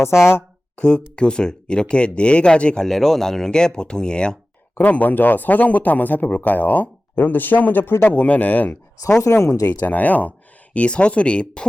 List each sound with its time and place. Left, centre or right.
0.0 s speech: left
0.8 s speech: centre
2.8 s speech: centre
4.7 s speech: left
9.2 s speech: left
9.6 s speech: left